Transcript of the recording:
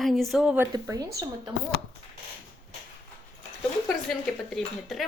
Організовувати по-іншому, тому корзинки потрібні.